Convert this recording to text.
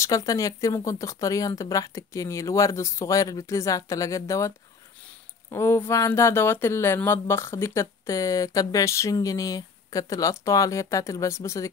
اشكال تانية كتير ممكن تختاريها انت براحتك، يعني الورد الصغير اللي بتلزق على التلاجات دوت. وعندها دوات المطبخ دي كانت ب20 جنيه، كانت القطاعة اللي هي بتاعت البسبوسة دي.